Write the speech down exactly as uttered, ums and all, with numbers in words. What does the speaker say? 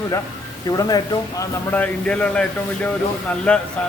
ഇവിടെ നിന്ന് ഏറ്റവും ആ, നമ്മുടെ ഇന്ത്യയിലുള്ള ഏറ്റവും വലിയ ഒരു നല്ല.